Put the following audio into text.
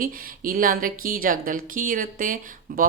ಇಲ್ಲಾಂದರೆ ಕೀ ಜಾಗದಲ್ಲಿ ಕೀ ಇರುತ್ತೆ.